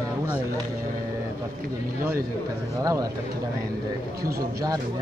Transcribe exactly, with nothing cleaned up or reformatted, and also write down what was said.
Una delle partite migliori che presenta Tavola tatticamente, chiuso Giardi.